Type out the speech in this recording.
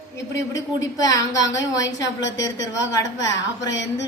இப்படி இப்படி குடிப்பேன், அங்கங்கேயும் ஒயின் ஷாப்பில் தெரு தெருவா கிடப்பேன். அப்புறம் எந்த